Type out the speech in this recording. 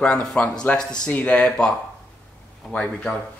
Round the front, there's less to see there, but away we go.